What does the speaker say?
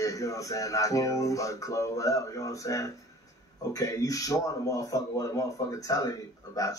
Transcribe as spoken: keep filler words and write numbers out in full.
You know what I'm saying? Not giving a fuck clothes, whatever, you know what I'm saying? Okay, you showing a motherfucker what a motherfucker telling you about.